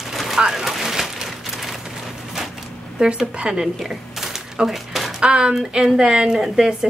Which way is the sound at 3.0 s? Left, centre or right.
Right.